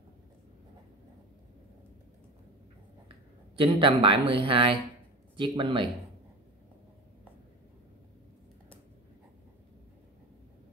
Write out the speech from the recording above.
972 chiếc bánh mì.